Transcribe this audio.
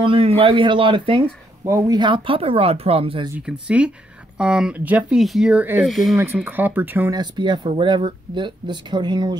Wondering why we had a lot of things? Well, we have puppet rod problems, as you can see. Jeffy here is getting like some Coppertone SPF or whatever. This coat hanger was